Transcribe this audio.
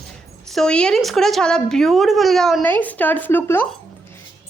So ear rings కూడా చాలా బ్యూటిఫుల్గా ఉన్నాయి స్టడ్స్ లుక్లో.